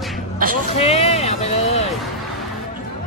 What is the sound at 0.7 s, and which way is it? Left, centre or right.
Speech, left.